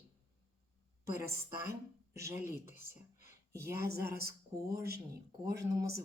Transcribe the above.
Перестань жалітися. Я зараз кожному з